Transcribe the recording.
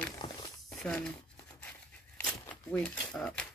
Sun, wake up.